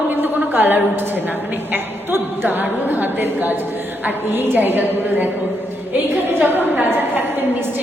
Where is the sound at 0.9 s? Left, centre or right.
Right.